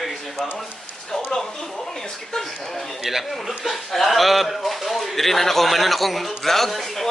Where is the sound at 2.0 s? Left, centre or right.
Centre.